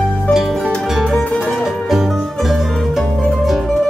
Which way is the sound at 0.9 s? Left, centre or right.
Centre.